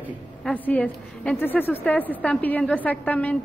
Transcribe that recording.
Así es. Entonces ustedes están pidiendo exactamente.